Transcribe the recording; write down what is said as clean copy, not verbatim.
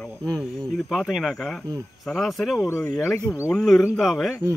இது பார்த்தீங்கன்னாக்கா சராசரியாக ஒரு இலைக்கு ஒன்று இருந்தாவே.